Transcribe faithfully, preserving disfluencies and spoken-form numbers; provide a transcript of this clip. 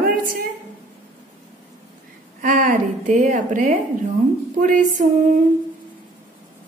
બરાબર છે? આ રીતે આપણે રંગ પૂરીશું.